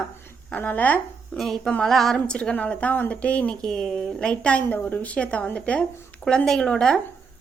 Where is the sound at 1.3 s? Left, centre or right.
Centre.